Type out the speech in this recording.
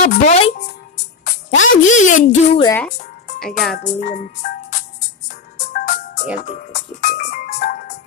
Boy? How do you do that? I gotta believe him. I gotta be the keeper.